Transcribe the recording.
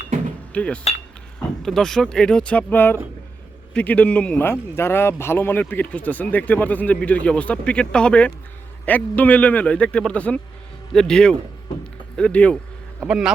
ঠিক আছে। তো দর্শক, এটা হচ্ছে আপনার পিকেটের নমুনা। যারা ভালো মানের পিকেট খুঁজতেছেন, দেখতে পারতেছেন যে বিটের কি অবস্থা। পিকেটটা হবে একদম এলোমেলো, দেখতে পারতেছেন যে ঢেউ, এই যে ঢেউ। আবার।